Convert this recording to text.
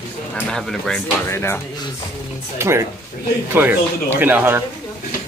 I'm having a brain fart right now. Come here. Come here. You can now, Hunter.